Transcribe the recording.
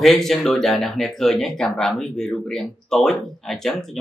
OK អញ្ចឹងដូចដែលអ្នកគ្នាឃើញកាមេរ៉ានេះវារូបរាងតូចហើយអញ្ចឹងខ្ញុំ។